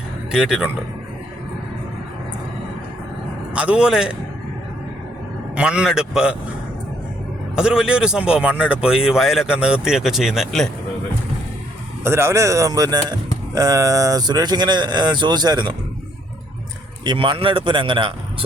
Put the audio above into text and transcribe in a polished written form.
കേട്ടിട്ടുണ്ട്. അതുപോലെ മണ്ണെടുപ്പ്, അതൊരു വലിയൊരു സംഭവം. മണ്ണെടുപ്പ്, ഈ വയലൊക്കെ നികത്തിയൊക്കെ ചെയ്യുന്നത് അല്ലേ? അത് രാവിലെ പിന്നെ സുരേഷ് ഇങ്ങനെ ചോദിച്ചായിരുന്നു, ഈ മണ്ണെടുപ്പിന് എങ്ങനെ?